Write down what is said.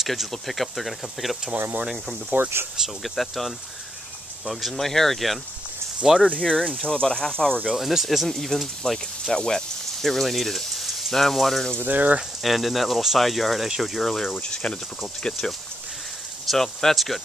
Scheduled to pick up. They're going to come pick it up tomorrow morning from the porch, so we'll get that done. Bugs in my hair again. Watered here until about a half hour ago, and this isn't even that wet. It really needed it. Now I'm watering over there and in that little side yard I showed you earlier, which is kind of difficult to get to. So that's good.